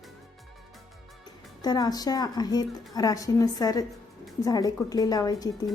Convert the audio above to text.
तर अशा आहेत राशीनुसार झाडे कुठली लावायची ती.